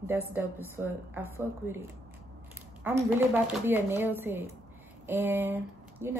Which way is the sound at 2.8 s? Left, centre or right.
Centre.